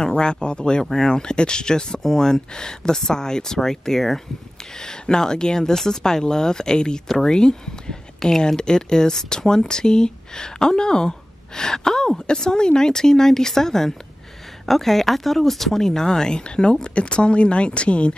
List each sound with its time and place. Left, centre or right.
0.0 s speech: left; by 4.2 s centre
4.7 s speech: left